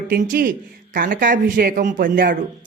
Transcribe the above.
కొట్టించి కనకాభిషేకం పొందాడు.